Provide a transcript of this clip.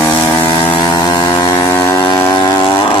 (no speech)